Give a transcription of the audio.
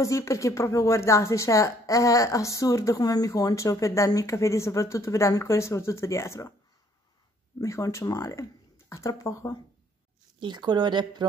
Così perché proprio guardate, cioè è assurdo come mi concio per darmi i capelli, soprattutto per darmi il colore, soprattutto dietro. Mi concio male. A tra poco. Il colore è pronto.